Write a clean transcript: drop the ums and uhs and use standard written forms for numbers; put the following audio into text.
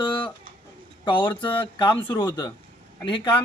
टॉवरचं काम सुरू होतं आणि हे काम.